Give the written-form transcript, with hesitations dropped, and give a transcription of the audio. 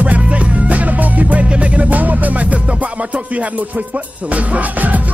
Rap sake. Taking a funky break and making a boom up in my system. Pop my trunks, you have no choice but to listen.